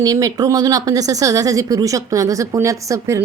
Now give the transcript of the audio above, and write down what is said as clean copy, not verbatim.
मेट्रोमधून आपण जसं सहजासहजी फिरू शकतो ना, तसं पुण्यात असं फिरणं.